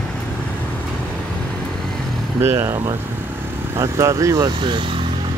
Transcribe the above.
Vea, más hasta arriba se.